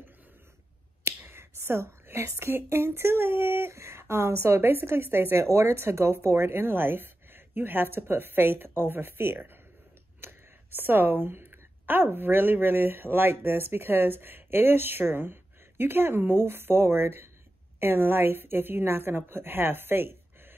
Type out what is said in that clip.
So let's get into it. So it basically states, in order to go forward in life, you have to put faith over fear. So I really, really like this because it is true. You can't move forward in life if you're not going to have faith.